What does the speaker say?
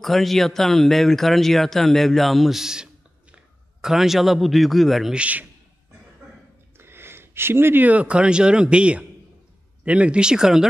Karınca yaratan Mevlamız. Karıncalara bu duyguyu vermiş. Şimdi diyor karıncaların beyi. Demek dişi karıncalar.